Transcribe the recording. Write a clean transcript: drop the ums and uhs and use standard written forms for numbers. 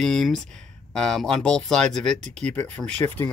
Beams on both sides of it to keep it from shifting.